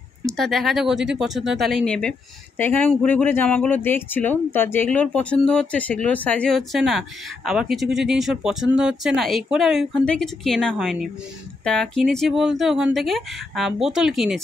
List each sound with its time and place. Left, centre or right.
0.3 s speech: centre